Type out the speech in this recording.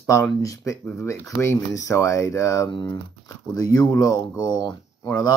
Sponge bit with a bit of cream inside, or the Yule log or one of